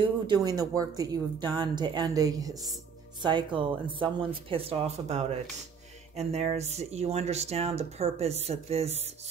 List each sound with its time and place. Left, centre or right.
0.0 s speech: centre